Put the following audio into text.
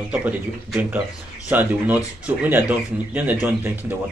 On top of the drinker, so they will not. So when they are done drinking the water.